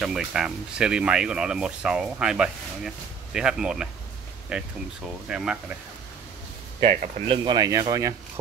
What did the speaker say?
18, series máy của nó là 1627 nhé, TH1 này. Đây thông số tem mác ở đây. Kể cả phần lưng con này nha các bác nhé.